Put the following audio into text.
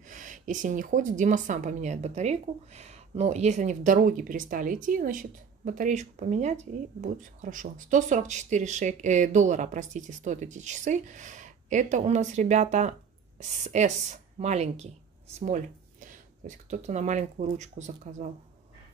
Если не ходит, Дима сам поменяет батарейку. Но если они в дороге перестали идти, значит, батареечку поменять, и будет все хорошо. 144 доллара, простите, стоят эти часы. Это у нас, ребята, с S, маленький, small. То есть кто-то на маленькую ручку заказал.